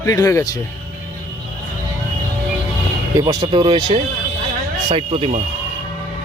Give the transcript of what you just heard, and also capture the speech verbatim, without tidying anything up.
Complete হয়ে গেছে। এ পাশটাতেও রয়েছে সাইড প্রতিমা।